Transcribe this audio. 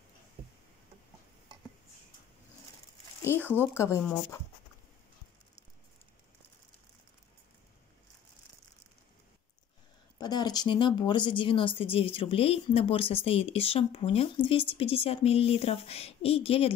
И хлопковый моп. Подарочный набор за 99 рублей. Набор состоит из шампуня 250 мл и геля.